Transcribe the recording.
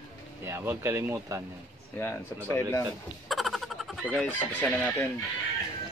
Yan, huwag kalimutan yan. Yan, subscribe lang. So guys, umpisa na natin.